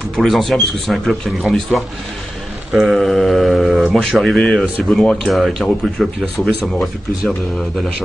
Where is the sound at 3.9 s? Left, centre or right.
Centre.